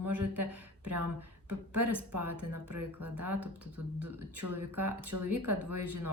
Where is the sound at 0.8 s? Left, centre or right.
Right.